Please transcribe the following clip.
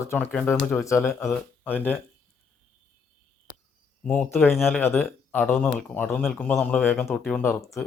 പറിച്ചുണക്കേണ്ടതെന്ന് ചോദിച്ചാൽ അത് അതിന്റെ മൂത്ത് കഴിഞ്ഞാൽ അത് അടർന്ന് നിൽക്കും. അടർന്ന് നിൽക്കുമ്പോൾ നമ്മൾ വേഗം തൊട്ടി കൊണ്ട് അറുത്ത്.